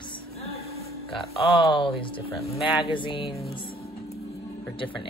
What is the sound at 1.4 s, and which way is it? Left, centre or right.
Speech, centre.